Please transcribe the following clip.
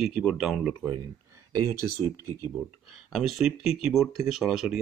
Keyboard download করে নিন। এই হচ্ছে সুইফটকি কিবোর্ড। আমি সুইফটকি কিবোর্ড থেকে সরাসরি